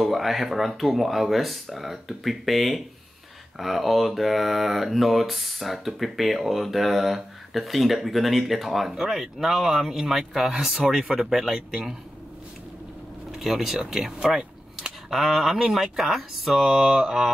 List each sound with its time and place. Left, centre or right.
0.0 s speech: centre
13.3 s speech: centre